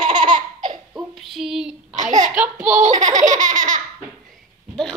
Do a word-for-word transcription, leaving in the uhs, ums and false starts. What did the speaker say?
Oepsie, hij is kapot. De